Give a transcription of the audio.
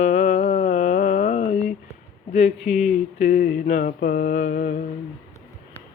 দেখিতে না পাই।